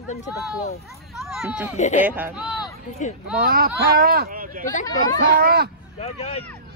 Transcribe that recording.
Them to the floor. Bear hug. Come on, up, Para. Is that Up, Para. Go, go.